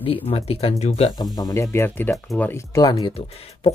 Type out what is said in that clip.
Dimatikan juga teman-teman ya, biar tidak keluar iklan gitu.